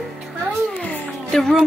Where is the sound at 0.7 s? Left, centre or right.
Left.